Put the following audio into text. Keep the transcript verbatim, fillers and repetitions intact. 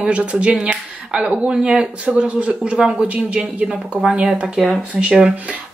Mówię, że codziennie, ale ogólnie swego czasu używałam go dzień w dzień, jedno opakowanie takie w sensie.